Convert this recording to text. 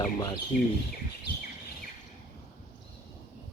เรามาที่